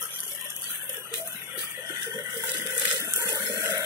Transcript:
(no speech)